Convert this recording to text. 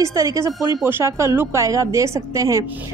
इस तरीके से पूरी पोशाक का लुक आएगा, आप देख सकते हैं।